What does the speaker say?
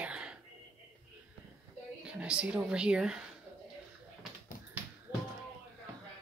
Can I see it over here?